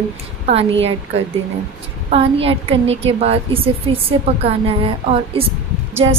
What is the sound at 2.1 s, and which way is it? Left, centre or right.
A woman's voice, right.